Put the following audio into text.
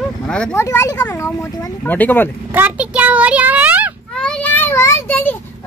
बना के मोटी वाली का बनाओ, मोटी वाली। मोटी का वाली। कार्तिक क्या हो रहा है? हो रहा है जल्दी।